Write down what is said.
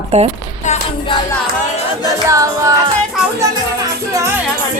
अंगाला हळद लावा.